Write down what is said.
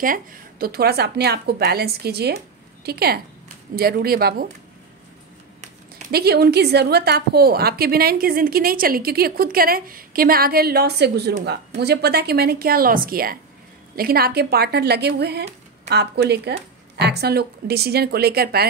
है, तो थोड़ा सा अपने आप को बैलेंस कीजिए, ठीक है, जरूरी है बाबू। देखिए उनकी ज़रूरत आप हो, आपके बिना इनकी ज़िंदगी नहीं चली, क्योंकि ये खुद कह रहे हैं कि मैं आगे लॉस से गुजरूंगा, मुझे पता है कि मैंने क्या लॉस किया है, लेकिन आपके पार्टनर लगे हुए हैं आपको लेकर, एक्शन लोग डिसीजन को लेकर।